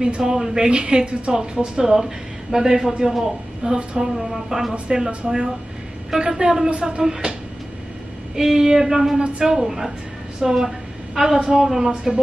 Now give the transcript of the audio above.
Min tavelvägg är totalt förstörd. Men det är för att jag har behövt tavlorna på andra ställen, så har jag plockat ner dem och satt dem i bland annat sovrummet. Så alla tavlorna ska bort.